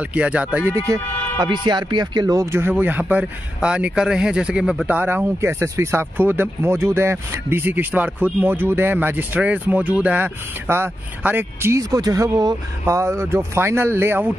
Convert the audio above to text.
किया जाता है। ये देखिए अभी सीआरपीएफ के लोग जो है वो यहाँ पर निकल रहे हैं। जैसे कि मैं बता रहा हूँ कि एसएसपी साहब खुद मौजूद हैं, डीसी किश्तवाड़ खुद मौजूद हैं, मैजिस्ट्रेट्स मौजूद हैं। हर एक चीज़ को जो है वो जो फाइनल लेआउट।